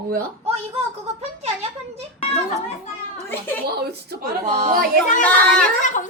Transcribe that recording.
뭐야? 어, 이거 그거 편지 아니야, 편지? 와, 이거 진짜 빠르다. 와, 예상했어.